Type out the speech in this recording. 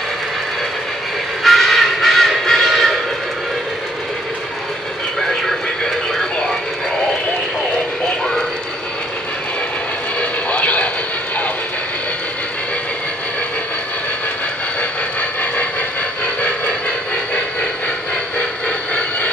Dispatcher, we've got a clear block. We're almost home. Over. Roger that. Out.